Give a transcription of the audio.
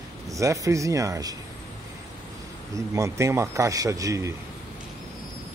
Zé Frisinhagem. E mantém uma caixa de.